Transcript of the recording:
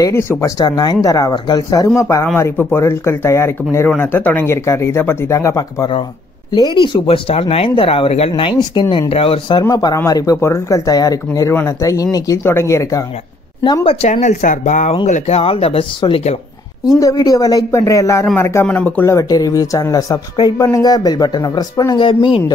Lady super star Nayanthara அவர்கள் சரும பராமரிப்பு பொருட்கள் தயாரிக்கும் நிறுவனத்தை தொடங்கியிருக்காரு. இதை பற்றி தாங்க பார்க்க போகிறோம். Lady super star Nayanthara அவர்கள் நைன் ஸ்கின் என்ற ஒரு சரும பராமரிப்பு பொருட்கள் தயாரிக்கும் நிறுவனத்தை இன்னைக்கு தொடங்கியிருக்காங்க. நம்ம சேனல் சார்பாக அவங்களுக்கு all the best சொல்லிக்கலாம். இந்த வீடியோவை லைக் பண்ணுற எல்லாரும் மறக்காமல் நம்ம குள்ள வெட்டி ரிவ்யூ சேனலை சப்ஸ்கிரைப் பண்ணுங்கள், பெல் பட்டனை ப்ரெஸ் பண்ணுங்கள். மீண்டும்.